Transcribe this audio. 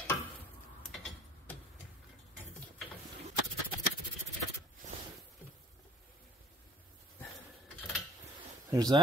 There's that.